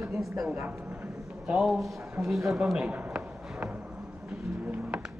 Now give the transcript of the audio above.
Din stânga. Sau vi-l dă pe mail.